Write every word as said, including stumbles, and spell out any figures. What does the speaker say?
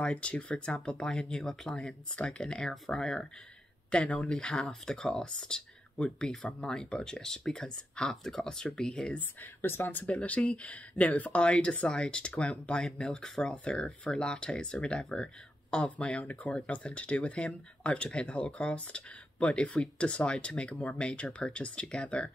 To, for example, buy a new appliance like an air fryer, then only half the cost would be from my budget because half the cost would be his responsibility. Now, if I decide to go out and buy a milk frother for lattes or whatever of my own accord, nothing to do with him, I have to pay the whole cost. But if we decide to make a more major purchase together,